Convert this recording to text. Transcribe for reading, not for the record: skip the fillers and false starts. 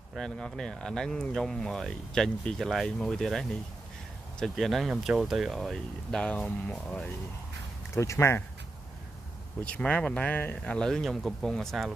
ប្រែទាំងអស់គ្នាអាហ្នឹងខ្ញុំចេញពីកន្លែងមួយទៀតហើយនេះចេញពីហ្នឹងខ្ញុំចូលទៅឲ្យដើមឲ្យក្រូចឆ្មាក្រូចឆ្មាប៉ុន្តែឥឡូវខ្ញុំកំពុងអាសា។